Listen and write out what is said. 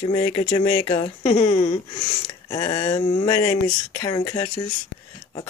Jamaica, Jamaica. My name is Karen Curtis. I